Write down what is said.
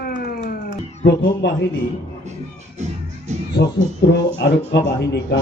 প্রথম বাহিনী সশস্ত্র আরক্ষা বাহিনী।